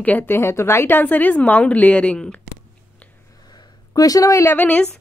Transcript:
कहते हैं। तो right answer is mound layering. Question number 11 is,